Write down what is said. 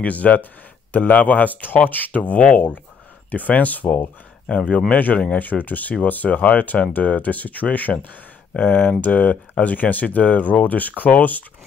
Is that the lava has touched the wall, the fence wall, and we are measuring actually to see what's the height and the situation. And as you can see, the road is closed.